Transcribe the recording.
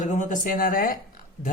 वर्गमूळ कसं येणार आहे?